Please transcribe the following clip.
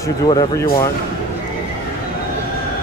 You do whatever you want.